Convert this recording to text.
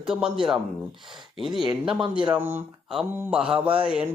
மந்திரம். இது என்ன மந்திரம்? அம் பகவ.